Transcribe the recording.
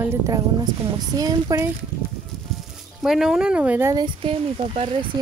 De tragonas como siempre. Bueno, una novedad es que mi papá recién